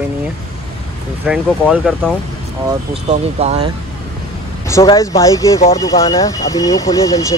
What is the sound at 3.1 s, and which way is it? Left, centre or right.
Speech, centre.